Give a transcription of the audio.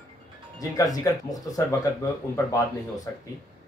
जिनका जिक्र मुख्तसर वक्त में उन पर बात नहीं हो सकती।